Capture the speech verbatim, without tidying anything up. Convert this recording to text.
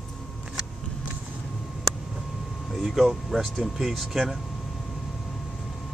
There you go. Rest in peace, Kenneth.